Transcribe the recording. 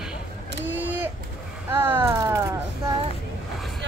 一、二、三。